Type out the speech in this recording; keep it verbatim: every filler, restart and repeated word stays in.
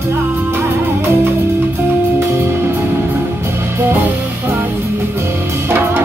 Life. Bonfire to the